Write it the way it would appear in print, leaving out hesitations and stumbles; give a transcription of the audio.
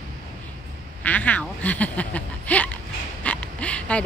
หาเห่า